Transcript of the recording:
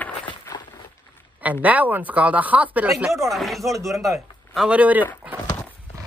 And that one's called a hospital. ഇങ്ങോട്ട് വാടാ, റീൽസോളി ദുരന്തവേ. ആ, വരൂ വരൂ.